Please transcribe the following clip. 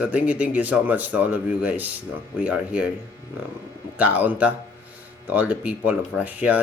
So thank you so much to all of you guys. No, we are here. No, kaon ta to all the people of Russia.